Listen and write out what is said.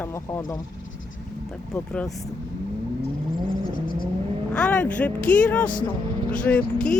Samochodom. Tak po prostu. Ale grzybki rosną. Grzybki.